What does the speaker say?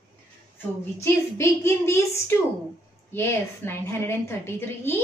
So which is big in these two? Yes, 933